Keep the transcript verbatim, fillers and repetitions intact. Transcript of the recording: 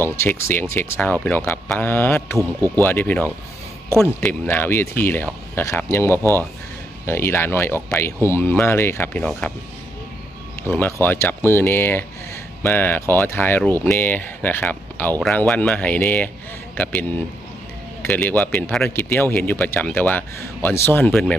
ต้องเช็คเสียงเช็ค sound พี่น้องครับป้าดทุ่มกว่าๆเด้พี่น้อง คนเต็มหน้าเวทีแล้วนะครับ ยังบ่พอเอ่ออีหลาน้อยออกไปหุ่มมาเลยครับพี่น้องครับ มาขอจับมือแน่ มาขอถ่ายรูปแน่นะครับ เอารางวัลมาให้แน่ก็เป็น ก็เรียกว่าเป็นภารกิจที่เราเห็นอยู่ประจำแต่ว่าอ่อนซ่อนเพิ่นแหม